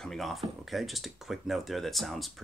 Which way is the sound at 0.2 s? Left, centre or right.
Centre.